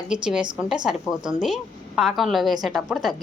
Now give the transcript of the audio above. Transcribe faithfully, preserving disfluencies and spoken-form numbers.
తగ్గించి వేసుకుంటే సరిపోతుంది. పాకంలో వేసేటప్పుడు తగ్గి.